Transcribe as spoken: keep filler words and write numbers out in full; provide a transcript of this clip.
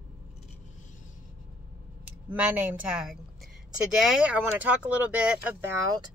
My name tag. Today, I want to talk a little bit about